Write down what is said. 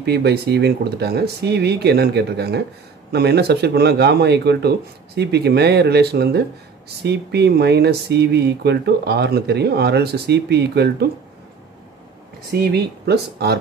By சிவின்னு கொடுத்துட்டாங்க. சிவிக்கு என்னன்னு கேட்டிருக்காங்க. நம்ம என்ன சப்ஸ்டிட் பண்ணலாம்? Gamma equal to சிபிக்கு mayor ரிலேஷன்லேருந்து Cp minus Cv equal to ஆர்னு தெரியும். Or else Cp equal to Cv plus R.